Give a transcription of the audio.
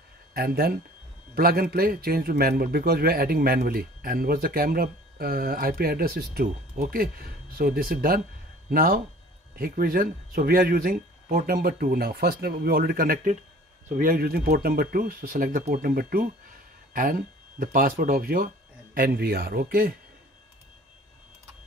And then plug and play, change to manual because we are adding manually. And what's the camera IP address is 2. Okay, so this is done. Now Hikvision, so we are using port number 2 now. First we already connected, so we are using port number 2. So select the port number 2 and the password of your NVR. Okay.